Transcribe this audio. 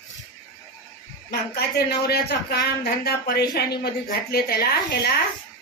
मग का ते नवऱ्याचा काम धंदा परेशानीमध्ये घातले त्याला ह्याला.